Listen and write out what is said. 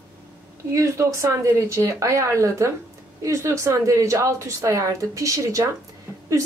190 dereceye ayarladım. 190 derece alt üst ayarda pişireceğim.